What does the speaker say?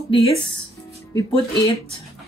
This, we put it.